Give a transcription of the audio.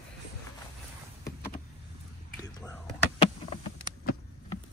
Duplo.